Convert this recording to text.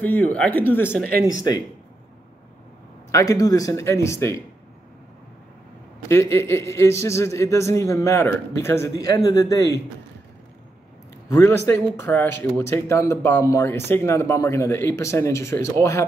For you. I could do this in any state. I could do this in any state. It's just, it doesn't even matter, because at the end of the day, real estate will crash. It will take down the bond market. It's taking down the bond market at the 8% interest rate. It's all happening.